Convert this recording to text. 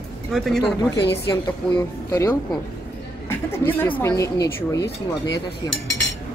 Но это не А то вдруг я не съем такую тарелку. Это Здесь, в принципе, нечего есть. Ну ладно, я это съем.